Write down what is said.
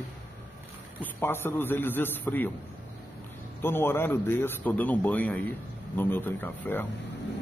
Os pássaros, eles esfriam. Estou no horário desse, estou dando um banho aí no meu trinca-ferro.